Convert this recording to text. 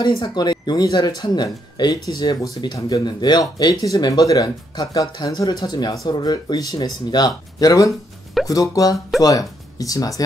살인사건의 용의자를 찾는 에이티즈의 모습이 담겼는데요. 에이티즈 멤버들은 각각 단서를 찾으며 서로를 의심했습니다. 여러분, 구독과 좋아요 잊지 마세요.